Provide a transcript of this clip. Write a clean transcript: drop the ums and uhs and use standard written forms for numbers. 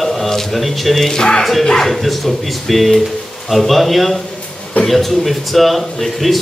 הסגנית שלי עם הצוות של Taste of Peace באלבניה, יצאו מבצע.